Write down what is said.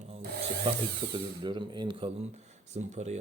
Çok özür diliyorum. En kalın zımparayı.